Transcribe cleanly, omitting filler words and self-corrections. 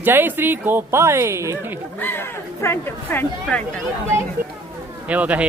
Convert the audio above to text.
जय Shri Gopale. Front front front. हे बघा हे.